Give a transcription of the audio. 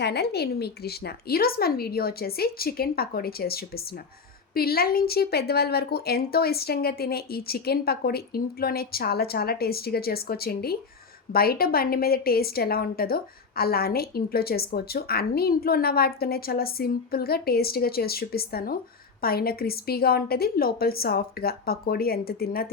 Channel. నేను మీ కృష్ణ. ఈరోజు మన వీడియో వచ్చేసి చికెన్ పకోడీ చేసి చూపిస్తున్నా. పిల్లల నుంచి పెద్దవాళ్ళ వరకు ఎంతో ఇష్టంగా తినే ఈ చికెన్ పకోడీ ఇంట్లోనే చాలా చాలా టేస్టీగా చేసుకోవచ్చండి. బయట బండి మీద టేస్ట్ ఎలా ఉంటుందో అలానే ఇంట్లో చేసుకోవచ్చు. అన్నీ ఇంట్లో ఉన్న వాటితోనే చాలా సింపుల్గా టేస్టీగా చేసి చూపిస్తాను. పైన క్రిస్పీగా ఉంటుంది, లోపల సాఫ్ట్గా. పకోడీ ఎంత తిన్నా.